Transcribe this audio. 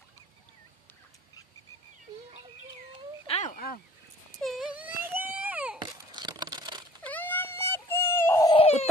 आओ आओ।